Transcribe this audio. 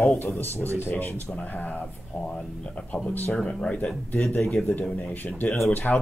Of the solicitation is going to have on a public servant, right? That did they give the donation? In other words, how